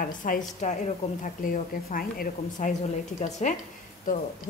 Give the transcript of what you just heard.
আর সাইজটা এরকম থাকলেই ওকে ফাইন, এরকম সাইজ হলেই ঠিক আছে। তো।